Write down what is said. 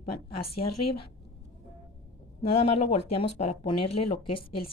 Hacia arriba. Nada más lo volteamos para ponerle lo que es el